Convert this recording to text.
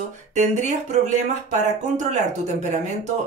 Tendrías problemas para controlar tu temperamento.